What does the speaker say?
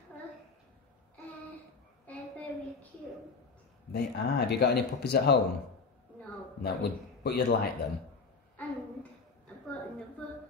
They're very cute. They are. Have you got any puppies at home? No. No, but you'd like them. And I've got another.